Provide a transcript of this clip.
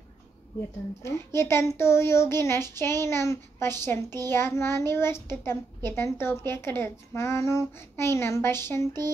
यतन्तो योगिनश्चैनं पश्यन्ति आत्मानिवस्थितं यतन्तोऽप्यकृत्मानो नैनं पश्यन्ति।